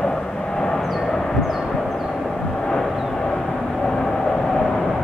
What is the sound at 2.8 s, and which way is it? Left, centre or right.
Vehicle, centre.